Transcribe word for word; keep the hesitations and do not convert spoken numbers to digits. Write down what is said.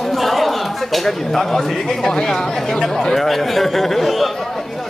講緊元旦。嗰時已經係啊，係啊係啊。